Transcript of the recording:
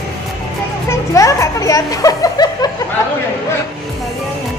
Yang jual gak kelihatan. Malu ya. Kembaliannya.